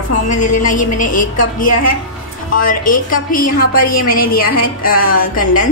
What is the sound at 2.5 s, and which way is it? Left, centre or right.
Speech, left.